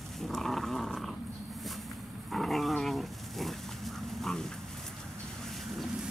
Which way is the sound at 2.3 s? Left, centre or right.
Centre.